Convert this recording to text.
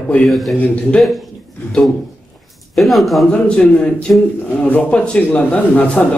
པོ་ཡོད་དེ་ངས་དེ་འདྲས་འདུག། དེ་ནང་གང་འཚམ་ཅིག་ནས་ཁྱིམ་རོགས་པ་གཅིག་ལ་ད་ན་ཚ་འདྲ།